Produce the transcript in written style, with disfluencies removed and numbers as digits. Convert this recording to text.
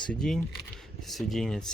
Сидінь. Сидіння.